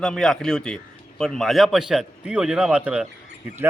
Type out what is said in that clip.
मी आखली होती, पण माझ्या पश्चात ती योजना मात्र इथल्या.